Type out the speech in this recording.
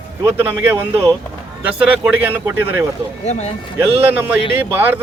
ಇವತ್ತು ನಮಗೆ ಒಂದು ದಸರಾ ಕೊಡುಗೆಯನ್ನು ಕೊಟ್ಟಿದ್ದಾರೆ. ಇವತ್ತು ಎಲ್ಲ ನಮ್ಮ ಇಡೀ ಭಾರತ.